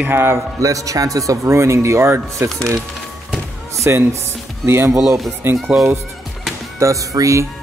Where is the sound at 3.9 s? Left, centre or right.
Right.